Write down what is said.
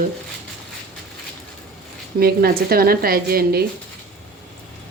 మీకు నచ్చితే కనుక ట్రై చేయండి.